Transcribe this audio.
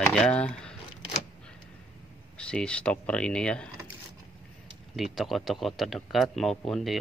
Aja si stopper ini ya, di toko-toko terdekat maupun di